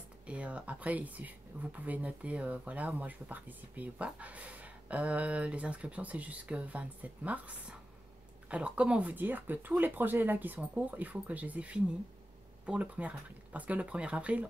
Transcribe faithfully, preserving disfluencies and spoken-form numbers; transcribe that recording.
Et euh, après, il suffit, vous pouvez noter, euh, voilà, moi je veux participer ou pas. Euh, les inscriptions, c'est jusque vingt-sept mars. Alors, comment vous dire que tous les projets là qui sont en cours, il faut que je les ai finis pour le premier avril. Parce que le premier avril,